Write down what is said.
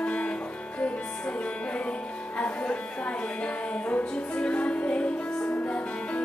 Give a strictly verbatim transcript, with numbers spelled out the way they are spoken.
I couldn't stay away, I couldn't fight it. I hoped you'd see my face and that you'd be.